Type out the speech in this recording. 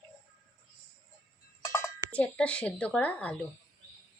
একটা সেদ্ধ করা আলু।